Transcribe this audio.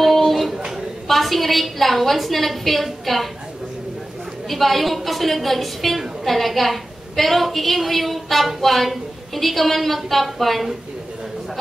Passing rate lang, once na nag-failed ka, di ba, yung kasunod doon is failed talaga. Pero i-aim mo yung top 1, hindi ka man mag-top 1,